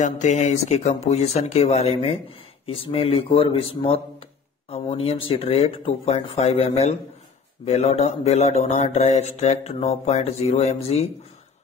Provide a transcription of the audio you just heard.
जानते हैं इसके कंपोजिशन के बारे में। इसमें liquor bismuth ammonium citrate 2.5 ml, belladonna dry extract 9.0 mg।